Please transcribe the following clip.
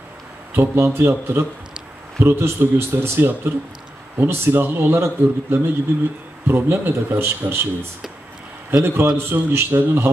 Toplantı yaptırıp, protesto gösterisi yaptırıp onu silahlı olarak örgütleme gibi bir problemle de karşı karşıyayız. Hele koalisyon güçlerinin